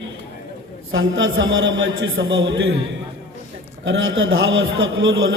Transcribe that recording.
सांगता समारंभाची सभा होते, कारण आता 10 वाजता क्लोज होणार.